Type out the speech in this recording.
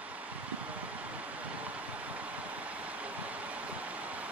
(no speech)